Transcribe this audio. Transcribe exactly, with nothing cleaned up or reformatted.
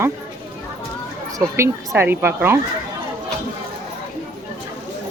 So pink saree பார்க்குறோம்.